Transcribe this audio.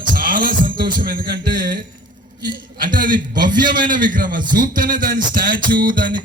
చాలా సంతోషం. ఎందుకంటే అంటే అది భవ్యమైన విగ్రహం, చూస్తేనే దాని స్టాచ్యూ, దాని.